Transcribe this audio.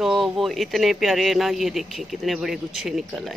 तो वो इतने प्यारे ना, ये देखें कितने बड़े गुच्छे निकल आए।